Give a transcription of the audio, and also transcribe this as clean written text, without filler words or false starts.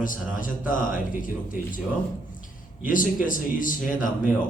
사랑하셨다 이렇게 기록되어 있죠. 예수께서 이 세 남매와